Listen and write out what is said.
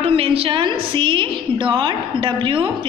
To mention C dot W.